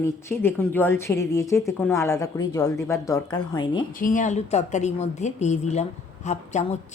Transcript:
নিচ্ছি। দেখুন জল ছেড়ে দিয়েছে, এতে কোনো আলাদা করে জল দেবার দরকার হয়নি। ঝিঙে আলুর তরকারির মধ্যে দিয়ে দিলাম হাফ চামচ।